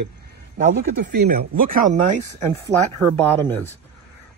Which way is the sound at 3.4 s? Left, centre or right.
Centre.